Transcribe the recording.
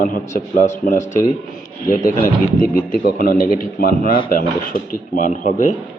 মান হচ্ছে ±3। যেহেতু এখানে ভিত্তি কখনো নেগেটিভ মান হয় না, তাই আমাদের সঠিক মান হবে।